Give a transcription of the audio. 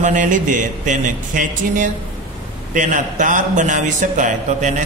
લીધે તેને ખેંચીને તેના તાર બનાવી શકાય તો તેને.